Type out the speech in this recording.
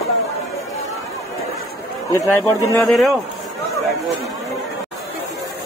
ये ट्राइपॉड कितने का दे रहे हो?